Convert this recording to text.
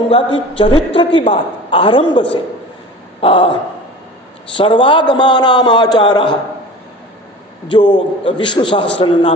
कि चरित्र की बात आरंभ से सर्वागमानाम आचारः, जो विष्णु सहस्रनाम।